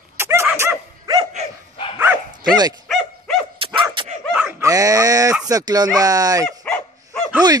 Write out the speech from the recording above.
Klondike. Eso, Klondike. Muy